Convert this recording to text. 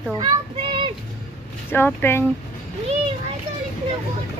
Ito. Open! It's open. Me, I thought it's.